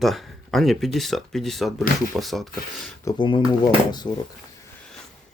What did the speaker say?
Да. А ні, 50, 50, брешу, посадка. То, по-моєму, вага 40.